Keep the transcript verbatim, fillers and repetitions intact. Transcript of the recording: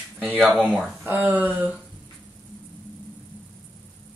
And you got one more. Uh.